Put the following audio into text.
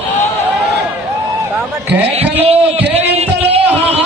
కేకలు కేరింతలు.